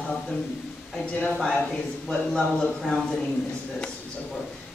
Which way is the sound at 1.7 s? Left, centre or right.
Centre.